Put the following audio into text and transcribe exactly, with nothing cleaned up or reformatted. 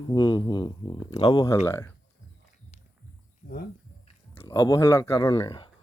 হুম হুম হুম অবহেলায়, হ্যাঁ? অবহেলার কারণে।